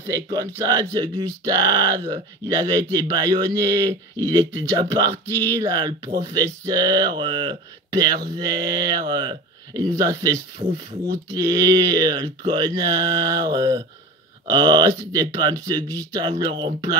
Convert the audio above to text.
Fait comme ça, ce Gustave, il avait été bâillonné, il était déjà parti, là, le professeur pervers, il nous a fait se froufrouter, le connard. Oh, c'était pas Monsieur Gustave le remplaçant.